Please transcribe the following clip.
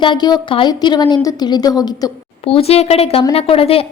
ಕಾಯುತ್ತಿರುವನೆಂದು ತಿಳಿದು ಹೋಗಿತ್ತು. ಪೂಜೆಯ ಕಡೆ ಗಮನ ಕೊಡದೆ.